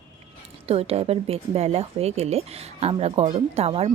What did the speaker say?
তো এটা এবার বেলা হয়ে গেলে আমরা গরম তাওয়ার।